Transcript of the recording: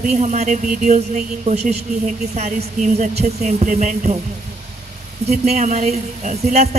हमारे वीडियोज़ ने ये कोशिश की है कि सारी स्कीम्स अच्छे से इम्प्लीमेंट हो। जितने हमारे ज़िला।